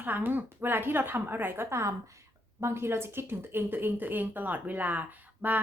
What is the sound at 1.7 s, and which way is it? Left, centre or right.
Speech, right.